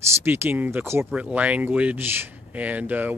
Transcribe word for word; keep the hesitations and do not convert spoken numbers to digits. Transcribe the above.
speaking the corporate language and uh,